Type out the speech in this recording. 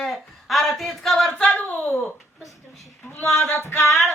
अरे तीच कवर चालू माझाच काळ.